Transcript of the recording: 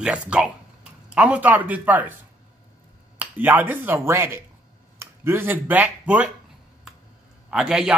Let's go. I'm gonna start with this first. Y'all, this is a rabbit. This is his back foot. I gave y'all.